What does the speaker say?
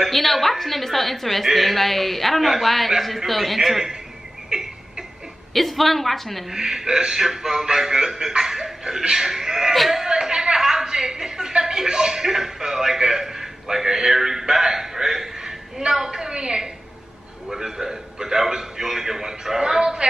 You know, watching them is so interesting. Like, I don't know why it's just so interesting. It's fun watching them. That shit felt like a... That's a different object. That shit felt like a hairy back, right? No, come here. What is that? But that was, you only get one try. No,